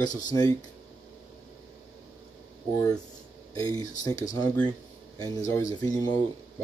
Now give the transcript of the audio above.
Aggressive snake, or if a snake is hungry and is always in feeding mode.